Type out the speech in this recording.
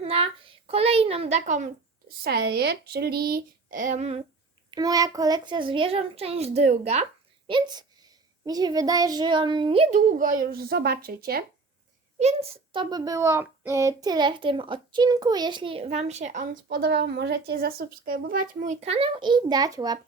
Na kolejną taką serię, czyli moja kolekcja zwierząt, część druga, więc mi się wydaje, że ją niedługo już zobaczycie. Więc to by było tyle w tym odcinku. Jeśli Wam się on spodobał, możecie zasubskrybować mój kanał i dać łapkę.